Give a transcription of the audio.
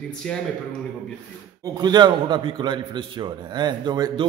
Insieme per un unico obiettivo. Concludiamo con una piccola riflessione, dove